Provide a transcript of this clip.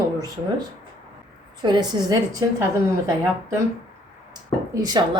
Olursunuz. Şöyle sizler için tadımımı da yaptım. İnşallah.